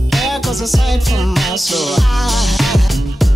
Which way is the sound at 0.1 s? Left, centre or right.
Centre.